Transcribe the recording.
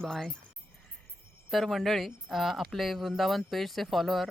Bye. तर मंडळी, आपले वृंदावन पेजचे फॉलोअर.